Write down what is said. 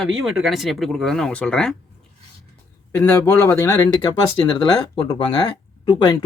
View metre connection எப்படி கொடுக்குறதுன்னு உங்களுக்கு சொல்கிறேன். இந்த போர்டில் பார்த்தீங்கன்னா ரெண்டு கெப்பாசிட்டி இந்த இடத்துல போட்டிருப்பாங்க. 2.2.